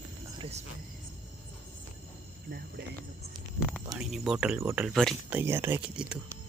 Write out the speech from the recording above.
હરેશભાઈ અને આપણે પાણીની બોટલ ભરી તૈયાર રાખી દીધું.